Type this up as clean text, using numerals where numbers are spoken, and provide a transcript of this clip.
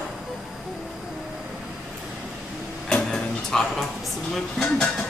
And then top it off with some whipped cream.